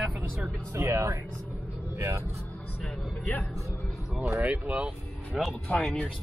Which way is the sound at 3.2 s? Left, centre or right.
Left.